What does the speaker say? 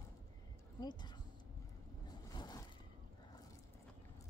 نیترم.